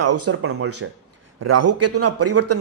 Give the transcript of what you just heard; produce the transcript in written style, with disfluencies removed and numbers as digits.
અવસર પણ મળશે. રાહુ કેતુના પરિવર્તન.